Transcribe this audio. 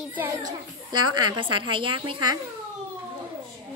ดีใจค่ะ แล้วอ่านภาษาไทยยากไหมคะ?